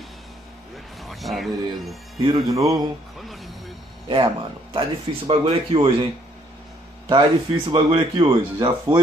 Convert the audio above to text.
Ah, beleza. Hero de novo. É, mano, tá difícil o bagulho aqui hoje, hein? Tá difícil o bagulho aqui hoje. Já foi.